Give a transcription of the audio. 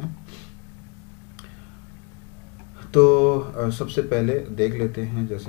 तो सबसे पहले देख लेते हैं, जैसे।